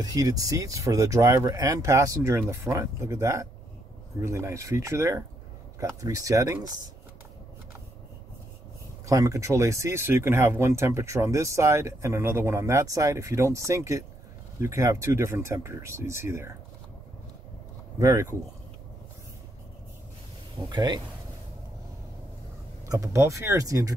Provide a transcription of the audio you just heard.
Heated seats for the driver and passenger in the front. Look at that. Really nice feature there. Got three settings. Climate control AC, so you can have one temperature on this side and another one on that side. If you don't sync it, you can have two different temperatures. You see there. Very cool. Okay. Up above here is the